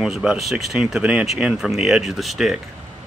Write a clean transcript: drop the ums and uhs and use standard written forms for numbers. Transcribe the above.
Was about a 16th of an inch in from the edge of the stick.